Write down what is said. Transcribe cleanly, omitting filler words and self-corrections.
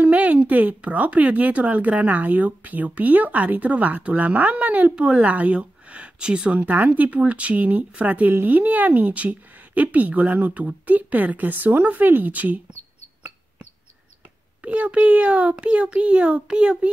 Finalmente, proprio dietro al granaio, Pio Pio ha ritrovato la mamma nel pollaio. Ci son tanti pulcini, fratellini e amici, e pigolano tutti perché sono felici. Pio Pio, Pio Pio, Pio Pio.